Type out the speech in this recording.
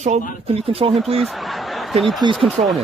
Can you control him, please? Can you please control him?